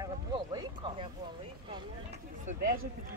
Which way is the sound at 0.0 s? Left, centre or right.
Centre.